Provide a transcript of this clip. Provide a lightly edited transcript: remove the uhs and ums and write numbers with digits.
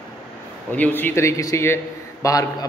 और ये उसी तरीके से ये बाहर।